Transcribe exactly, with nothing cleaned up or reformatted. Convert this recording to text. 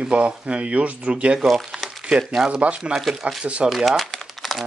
Bo już drugiego kwietnia. Zobaczmy najpierw akcesoria.